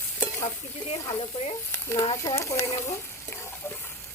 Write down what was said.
সব কিছু দিয়ে ভালো করে নাড়াচাড়া করে নেব।